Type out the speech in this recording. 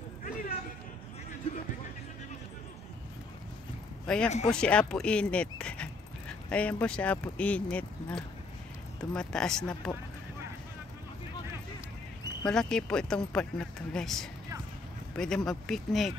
Ayan po si Apo Init. Ayan po si Apo Init na tumataas na po. Malaki po itong park na to, guys. Pwede mag-picnic.